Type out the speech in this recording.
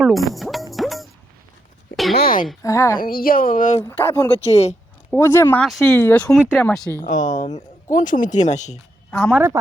নাই। হ্যাঁ। ইয়ে, কায় ফোন করছে? ও যে মাসি, ওই সুমিত্রা মাসি। ও, কোন সুমিত্রী মাসি? আমারে।